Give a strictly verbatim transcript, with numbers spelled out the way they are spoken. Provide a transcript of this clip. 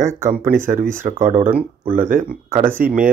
Company service ரெக்கார்டுடன் உள்ளது. கடைசி மே.